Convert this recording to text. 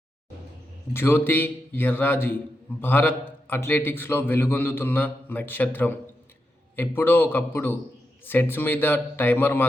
జ్యోతి యర్రాజీ భారత్ అథ్లెటిక్స్లో వెలుగొందుతున్న నక్షత్రం. ఎప్పుడో ఒకప్పుడు సెట్స్ మీద టైమర్.